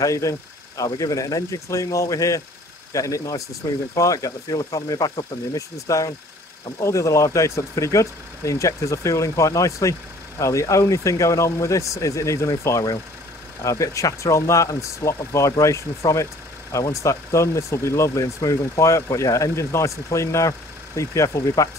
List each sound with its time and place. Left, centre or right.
0.0 s speech: left